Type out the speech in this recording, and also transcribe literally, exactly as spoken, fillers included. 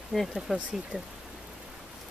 Miren esta florcita.